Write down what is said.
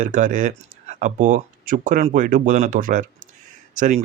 இருக்கார். அப்போது சுக்கிரன் போயிட்டு புதனை தொடுறார். சரிங்களா?